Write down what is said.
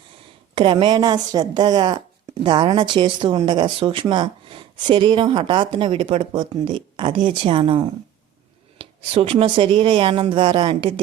క్రమేణా శ్రద్ధగా ధారణ చేస్తూ ఉండగా సూక్ష్మ శరీరం హఠాత్తున విడిపడిపోతుంది. అదే ధ్యానం. సూక్ష్మ శరీర యానం ద్వారా అంటే.